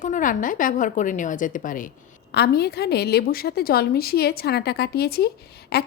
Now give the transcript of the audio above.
কোনো রান্নায় ব্যবহার করে নেওয়া যেতে পারে। আমি এখানে লেবুর সাথে জল মিশিয়ে ছানাটা কাটিয়েছি। এক